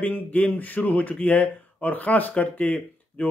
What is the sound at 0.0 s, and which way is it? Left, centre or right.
A man's voice, left.